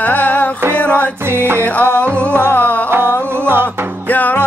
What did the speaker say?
آخرتي. Allah Allah ya.